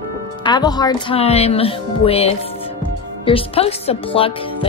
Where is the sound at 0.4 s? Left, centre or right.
Centre.